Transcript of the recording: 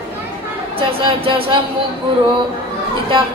Jasa-jasamu guru tidak.